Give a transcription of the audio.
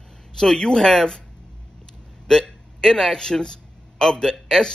So you have the inactions of the